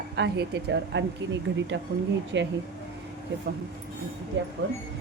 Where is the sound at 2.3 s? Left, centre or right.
Right.